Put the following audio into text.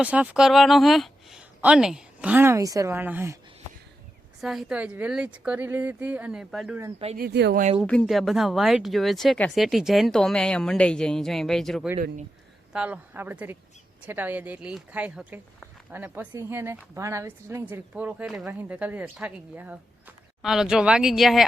સાફ કરવાનો હે અને ભાણા વિસરવાના હે. સાહી તો આજ વહેલી જ કરી લીધી હતી અને પાડુડાને પાઈ દીધી. હવે અહીં ઊભીને ત્યાં બધા વાઇટ જોવે છે કે આ શેટી જાય ને તો અમે અહીંયા મંડાઈ જઈએ. જો અહીં બાજરો પડ્યો નહીં. ચાલો, આપણે જરીક છેટાવ્યા જાય એટલે એ ખાઈ શકે. અને પછી હે ને ભાણા વિસરી લઈને જરીક પોરો ખાઈ લે. વાહિંદા કરી દીધા, થાકી ગયા. હવે હાલો, જો વાગી ગયા હે.